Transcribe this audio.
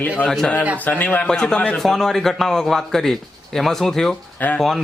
શનિવાર. પછી તમે એક ફોન વાળી ઘટના વાત કરી, એમાં શું થયું? હે? ફોન.